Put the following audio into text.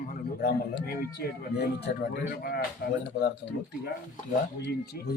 బ్రాహ్మణులు మేము ఇచ్చేటువంటి భోజన పదార్థాలు తృప్తిగా తృప్తిగా భుజించి.